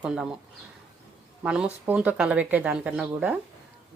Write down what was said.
మనము స్పూన్తో కలబెట్టే దానికన్నా కూడా.